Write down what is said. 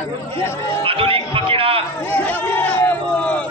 आधुनिक फकीरा.